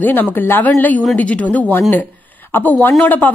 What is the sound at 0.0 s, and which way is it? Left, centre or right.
A woman's voice, left.